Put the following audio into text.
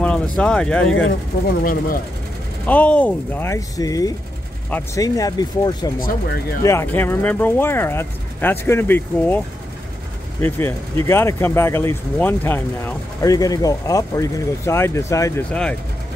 One on the side, yeah. We're going to run them up. Oh, I see. I've seen that before somewhere. Somewhere, yeah. Yeah, I can't remember where. That's going to be cool. If you got to come back at least one time now. Are you going to go up or are you going to go side to side to side?